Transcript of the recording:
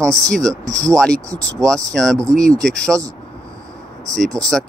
Toujours à l'écoute, voir s'il y a un bruit ou quelque chose. C'est pour ça.